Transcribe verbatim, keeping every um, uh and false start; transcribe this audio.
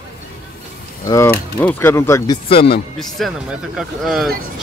Э, ну, скажем так, бесценным. Бесценным. Это как э,